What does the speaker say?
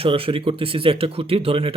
সরাসরি করতেছি যে একটা খুঁটি, ধরেন এটা।